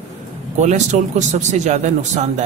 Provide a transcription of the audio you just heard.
Cholesterol को सबसे ज़्यादा नुकसानदायक।